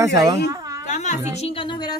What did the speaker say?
Casa, ¿va? Cama, si chinga no hubiera.